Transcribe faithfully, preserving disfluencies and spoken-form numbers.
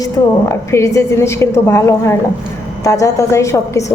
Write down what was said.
তো, আর ফ্রিজের জিনিস কিন্তু ভালো হয় না, তাজা তাজাই সব কিছু।